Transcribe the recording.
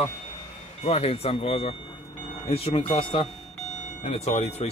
Right hand sun visor, instrument cluster, and a tidy 3.